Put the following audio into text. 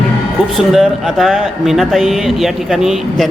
खूप सुंदर. आता मीनाताई या ठिकाणी.